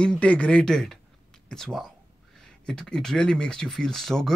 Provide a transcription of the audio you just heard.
Integrated. It's wow. It really makes you feel so good.